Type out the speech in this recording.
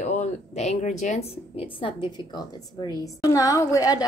All the ingredients, it's not difficult, it's very easy. So now we add